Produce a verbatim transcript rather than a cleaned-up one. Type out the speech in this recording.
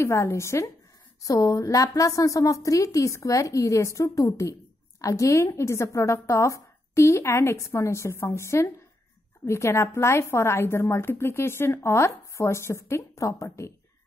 Evaluation. So Laplace transform of three t square e raised to two t. Again, it is a product of t and exponential function. We can apply for either multiplication or first shifting property.